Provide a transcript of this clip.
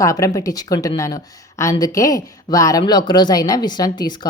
కాపురం పెట్టించుకుంటున్నాను. అందుకే వారంలో ఒకరోజు అయినా విశ్రాంతి తీసుకో.